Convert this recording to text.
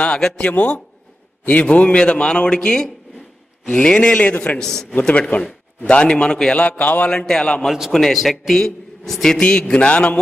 అగత్యము ఈ భూమి మీద మానవుడికి లేనే లేదు ఫ్రెండ్స్, గుర్తుపెట్టుకోండి. దాన్ని మనకు ఎలా కావాలంటే అలా మలుచుకునే శక్తి, స్థితి, జ్ఞానము.